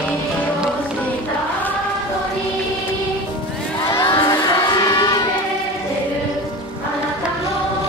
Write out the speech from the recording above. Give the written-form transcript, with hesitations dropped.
をした後に。